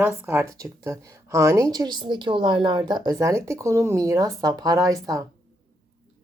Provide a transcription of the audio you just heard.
Miras kartı çıktı. Hane içerisindeki olaylarda özellikle konu mirassa, paraysa.